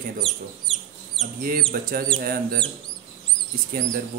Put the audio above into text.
दोस्तों, अब ये बच्चा जो है अंदर, इसके अंदर वो।